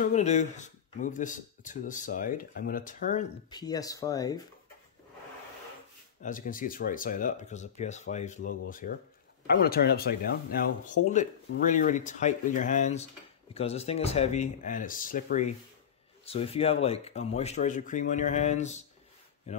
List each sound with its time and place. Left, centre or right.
0.0 s speech: left
3.4 s speech: centre
6.2 s speech: left